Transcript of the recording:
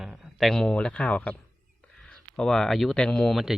แตงโมและข้าวครับ เพราะว่าอายุแตงโมมันจะ